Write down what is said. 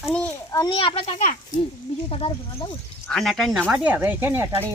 અને આપણા કાકા, બીજું તગાર ભરવા દઉં. આ નટાઈ નવા દે હવે છે ને અટાણી.